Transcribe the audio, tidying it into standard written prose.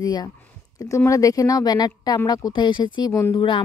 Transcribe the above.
তো তোমরা দেখে নাও ব্যানারটা, আমরা কোথায় এসেছি বন্ধুরা।